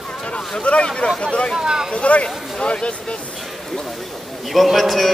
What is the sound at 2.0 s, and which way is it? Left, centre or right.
Speech, left.